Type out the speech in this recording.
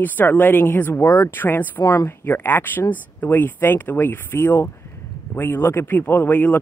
You start letting his word transform your actions, the way you think, the way you feel, the way you look at people, the way you look.